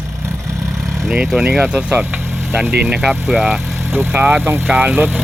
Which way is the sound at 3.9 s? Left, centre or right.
Right.